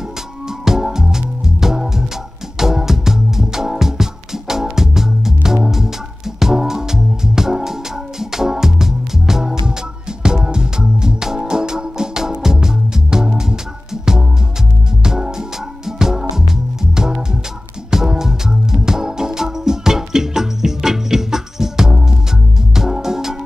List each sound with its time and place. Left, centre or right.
0.7 s music: centre
15.0 s music: centre